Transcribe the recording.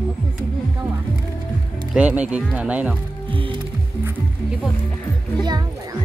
Okay, sige, ikaw ah. Te, may cake nanay, no? Kuya, wala.